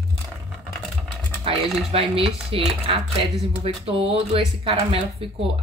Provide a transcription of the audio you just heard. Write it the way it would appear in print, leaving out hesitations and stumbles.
Aí a gente vai mexer até desenvolver todo esse caramelo que ficou.